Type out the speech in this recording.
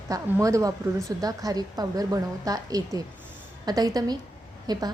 मध वापरूनसुद्धा खारीक पावडर बनवता येते. आता इथं मी हे पहा.